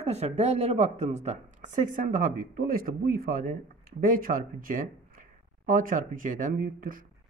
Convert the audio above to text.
Arkadaşlar değerlere baktığımızda 80 daha büyük. Dolayısıyla bu ifade B çarpı C A çarpı C'den büyüktür.